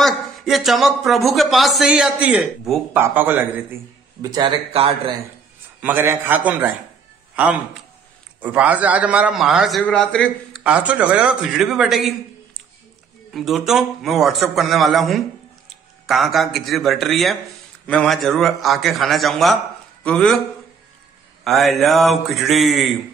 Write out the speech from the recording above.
ये चमक प्रभु के पास से ही आती है। भूख पापा को लग रही थी, बेचारे काट रहे हैं, मगर यहाँ खा कौन रहा है? हम। पास आज हमारा महाशिवरात्रि, आज तो जगह जगह खिचड़ी भी बटेगी। दोस्तों मैं व्हाट्सअप करने वाला हूँ कहाँ कहाँ खिचड़ी बट रही है, मैं वहां जरूर आके खाना चाहूंगा क्योंकि I love khichdi.